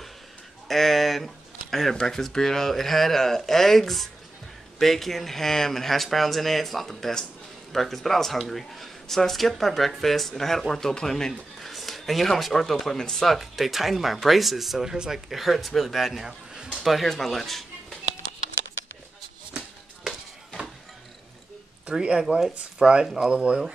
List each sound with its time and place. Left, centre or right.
0.7 s speech: centre
11.6 s speech: centre
21.9 s speech: right